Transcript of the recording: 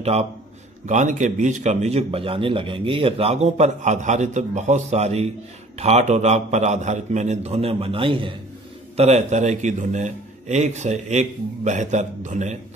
आप गाने के बीच का म्यूजिक बजाने लगेंगे। ये रागों पर आधारित बहुत सारी ठाट और राग पर आधारित मैंने धुनें बनाई हैं, तरह तरह की धुनें, एक से एक बेहतर धुनें।